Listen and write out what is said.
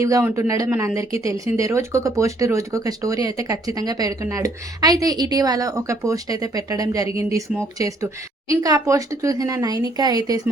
ఉంటున్నాడు మన అందరికీ తెలిసిందే. రోజుకొక పోస్ట్, రోజుకొక స్టోరీ అయితే ఖచ్చితంగా పెడుతున్నాడు. అయితే ఇటీవల ఒక పోస్ట్ అయితే పెట్టడం జరిగింది స్మోక్ చేస్తూ. ఇంకా ఆ పోస్ట్ చూసిన నైనిక అయితే.